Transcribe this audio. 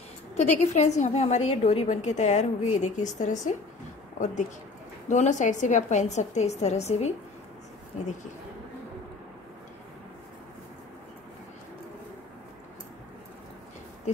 तो देखिए फ्रेंड्स, यहाँ पे हमारी ये डोरी बनके तैयार हो गई है, देखिए इस तरह से। और देखिए दोनों साइड से भी आप पहन सकते हैं इस तरह से भी, ये देखिए।